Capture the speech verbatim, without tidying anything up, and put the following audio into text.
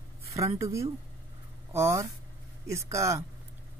Front view और इसका।